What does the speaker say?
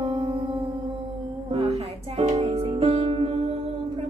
หายใจเสียงนิโมพระ